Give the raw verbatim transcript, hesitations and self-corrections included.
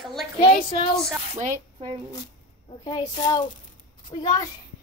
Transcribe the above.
Okay, so wait for me. Okay, so we got.